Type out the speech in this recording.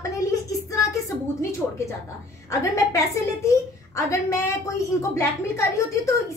अपने लिए इस तरह के सबूत नहीं छोड़ के जाता। अगर मैं पैसे लेती, अगर मैं कोई इनको ब्लैकमेल कर रही होती तो।